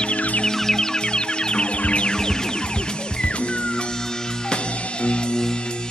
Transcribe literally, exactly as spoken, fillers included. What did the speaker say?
(no speech)